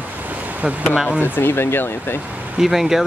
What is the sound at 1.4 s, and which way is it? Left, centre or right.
Speech, left.